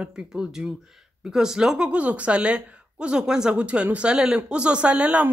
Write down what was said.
People do, because lokho kuzokusale kuzokwenza ukuthi wena usalele, uzosalela.